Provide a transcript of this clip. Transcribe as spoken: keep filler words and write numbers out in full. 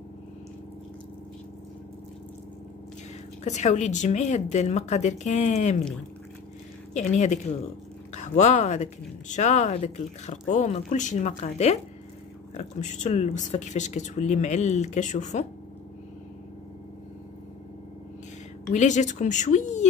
كتحاولي تجمعي هاد المقادير كاملين، يعني هذيك القهوة، هذاك النشا، هذاك الخرقوم، كلشي المقادير. راكم شفتوا الوصفة كيفاش كتولي معلكه. شوفوا ولا جاتكم شوية.